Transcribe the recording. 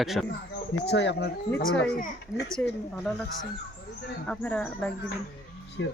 নিশ্চয়ই আপনার ভালো নিশ্চয়ই, নিশ্চয়ই ভালো লাগছে। আপনারা লাইক দিবেন। লাগছে।